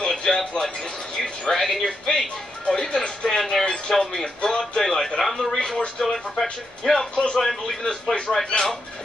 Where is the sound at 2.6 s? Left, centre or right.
Left.